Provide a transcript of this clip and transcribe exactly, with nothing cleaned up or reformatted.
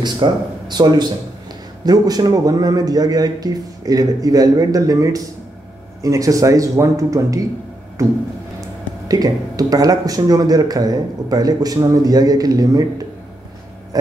का सॉल्यूशन। देखो question number one में हमें दिया गया है कि evaluate the limits in exercise one to twenty two. ठीक है, तो पहला क्वेश्चन जो हमें दे रखा है वो पहले क्वेश्चन हमें दिया गया कि लिमिट।